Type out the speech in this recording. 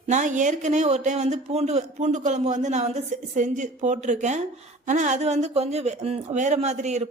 நான் ஏற்கனவே ஒரு டைம் வந்து பூண்டு குழம்பு வந்து நான் வந்து செஞ்சு போட்டிருக்கேன். ஆனால் அது வந்து கொஞ்சம் வேறு மாதிரி இருக்கும்.